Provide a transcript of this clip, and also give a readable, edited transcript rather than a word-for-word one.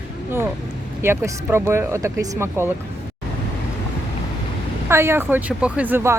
Ну, якось спробую отакий смаколик. А я хочу похизувати.